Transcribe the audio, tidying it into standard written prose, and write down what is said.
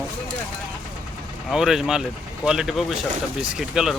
Average माल आहेत. Quality बघू शकता, बिस्किट कलर.